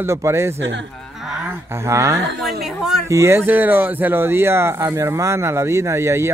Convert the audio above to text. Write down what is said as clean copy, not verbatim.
Parece. Ajá. Como el mejor. Y ese se lo di a mi hermana, la Dina, y ahí.